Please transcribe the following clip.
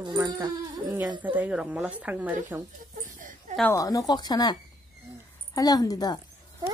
Manta wngya khe tei rok molas thang mari khe. Tao no kok sana. Hello hindi da.